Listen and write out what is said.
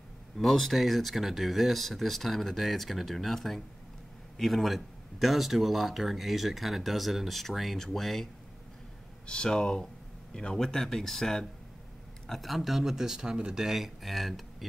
Most days it's going to do this. At this time of the day, it's going to do nothing. Even when it does do a lot during Asia, it kind of does it in a strange way. So, with that being said, I'm done with this time of the day, and,